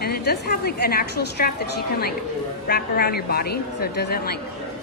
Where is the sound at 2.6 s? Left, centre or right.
Left.